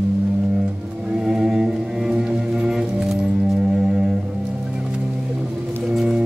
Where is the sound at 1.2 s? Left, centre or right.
Centre.